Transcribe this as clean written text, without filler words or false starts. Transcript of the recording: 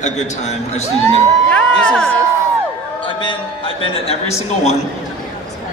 A good time. I just need to know. I've been at every single one.